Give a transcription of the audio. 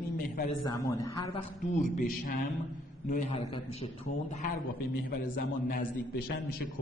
این محور زمان، هر وقت دور بشم نوع حرکت می‌شه تند، هرگاه به محور زمان نزدیک بشم می‌شه.